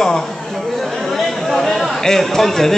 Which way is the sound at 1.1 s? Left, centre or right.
Centre.